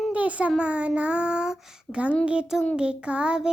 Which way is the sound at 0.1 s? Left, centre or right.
Right.